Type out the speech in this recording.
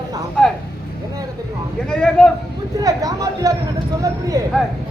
என்ன யாகம் தெரியுமா? என்ன யாகம்? புத்திர காமாட்சி யாகம் என்று சொல்லக்கூடிய.